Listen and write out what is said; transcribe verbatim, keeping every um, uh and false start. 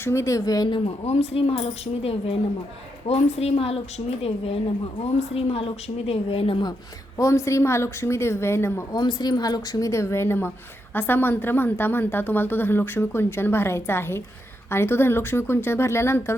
लक्ष्मी देव्याय नमः, ओम श्री महालक्ष्मी देव्याय नमः, ओम श्री महालक्ष्मी देव्याय नमः, ओम श्री महालक्ष्मी देव्याय नमः, ओम श्री महालक्ष्मी देव्याय नमः, ओम श्री महालक्ष्मी देव्याय नमः असा मंत्र म्हणता म्हणता तुम्हाला तो धनलक्ष्मी कुंचन भरायचा आहे. आणि तो धनलक्ष्मी कुंचन भरल्यानंतर.